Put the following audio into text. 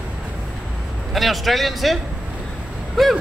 Any Australians here? Woo!